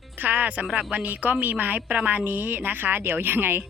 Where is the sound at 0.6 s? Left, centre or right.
Centre.